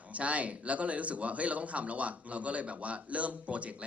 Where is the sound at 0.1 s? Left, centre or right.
Right.